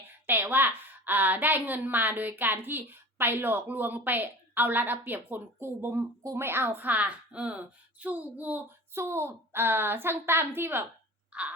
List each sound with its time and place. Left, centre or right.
0.3 s a woman's voice: right
8.9 s a woman's voice: right
11.3 s a sound: right